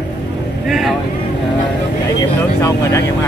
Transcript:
Rồi, trải nghiệm nướng xong rồi trải nghiệm.